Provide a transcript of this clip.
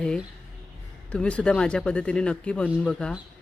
आहे. तुम्हीसुद्धा माझ्या पद्धतीने नक्की बनवून बघा.